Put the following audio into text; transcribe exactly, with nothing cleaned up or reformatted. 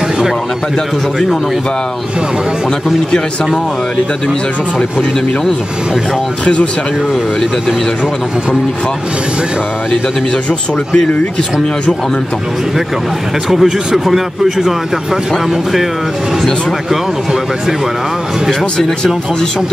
Donc voilà, on n'a pas de date aujourd'hui, mais on, on va, on a communiqué récemment euh, les dates de mise à jour sur les produits deux mille onze. On prend très au sérieux euh, les dates de mise à jour et donc on communiquera euh, les dates de mise à jour sur le P L E U qui seront mis à jour en même temps. D'accord. Est-ce qu'on peut juste se promener un peu juste dans l'interface pour la montrer euh, Bien sûr. D'accord, donc on va passer, voilà. Et je pense que c'est une excellente transition.